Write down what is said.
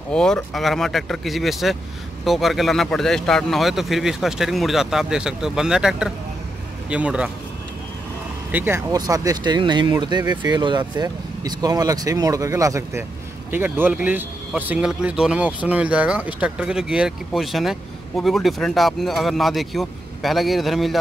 और अगर हमारा ट्रैक्टर किसी भी से टो करके लाना पड़ जाए, स्टार्ट ना होए, तो फिर भी इसका स्टीयरिंग मुड़ जाता है। आप देख सकते हो बंद है ट्रैक्टर, ये मुड़ रहा, ठीक है। और सादे स्टीयरिंग नहीं मुड़ते, वे फेल हो जाते हैं। इसको हम अलग से ही मोड़ करके ला सकते हैं, ठीक है। डुअल क्लिच और सिंगल क्लिच दोनों में ऑप्शन मिल जाएगा। इस ट्रैक्टर के जो गियर की पोजीशन है वो बिल्कुल डिफरेंट है, आपने अगर ना देखी हो, पहला गियर इधर मिल जाता।